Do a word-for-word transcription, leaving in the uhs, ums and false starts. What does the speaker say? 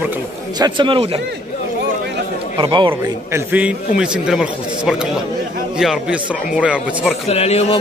تبارك الله. شحال الثمن ولد العم؟ أربعة وأربعين، ألفين ومئتين درهم الخوت تبارك الله. يا ربي يسر أموري يا ربي تبارك الله. عليهم.